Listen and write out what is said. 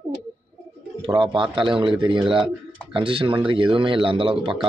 புறா பார்த்தாலே உங்களுக்கு தெரியும், இதில் கன்செஷன் பண்ணுறதுக்கு எதுவுமே இல்லை, அந்தளவுக்கு பக்கா.